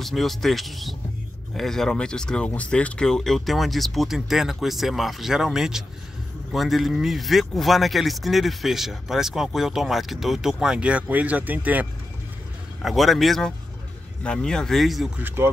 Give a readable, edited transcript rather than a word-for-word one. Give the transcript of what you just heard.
Os meus textos. Geralmente eu escrevo alguns textos que eu tenho uma disputa interna com esse semáforo. Geralmente, quando ele me vê curvar naquela esquina, ele fecha. Parece que é uma coisa automática. Então eu tô com uma guerra com ele já tem tempo. Agora mesmo, na minha vez, o Cristóvão.